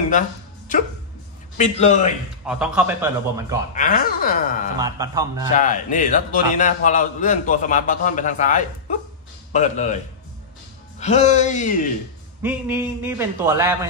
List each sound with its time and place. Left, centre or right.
1.6 s a man's voice: centre
2.4 s a man's voice: centre
3.7 s speech: centre
4.7 s a man's voice: centre
5.5 s a man's voice: centre
11.0 s a man's voice: centre
12.4 s a man's voice: centre